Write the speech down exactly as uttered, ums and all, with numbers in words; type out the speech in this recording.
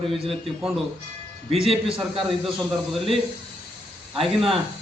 ಯೋಜನೆ ತಿಳ್ಕೊಂಡು B J P ಸರ್ಕಾರ ಇದ್ದ ಸಂದರ್ಭದಲ್ಲಿ ಆಗಿನ.